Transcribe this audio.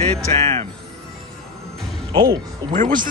Time. Oh, where was the